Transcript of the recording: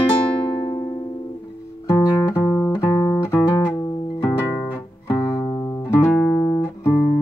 (no speech)